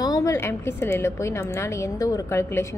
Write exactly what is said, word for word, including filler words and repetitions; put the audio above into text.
Normal empty செல்லில் போய் நம்மளால் எந்த ஒரு கால்குலேஷன்.